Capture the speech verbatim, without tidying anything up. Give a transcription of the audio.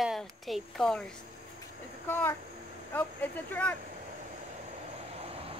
Uh, tape cars. It's a car. Oh, it's a truck.